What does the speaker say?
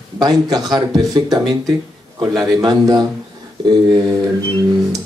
Va a encajar perfectamente con la demanda.